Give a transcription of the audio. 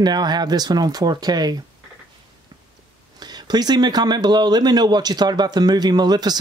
Now I have this one on 4K. Please leave me a comment below. Let me know what you thought about the movie Maleficent.